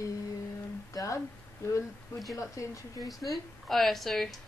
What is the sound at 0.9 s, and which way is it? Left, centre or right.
Speech, left.